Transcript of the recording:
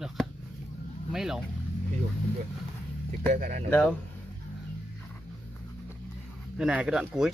Được. Mấy lộn. Thiết kế cái đó. Đâu? Cái này cái đoạn cuối.